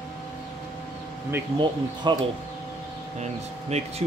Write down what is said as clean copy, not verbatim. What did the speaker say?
Make molten puddle and make too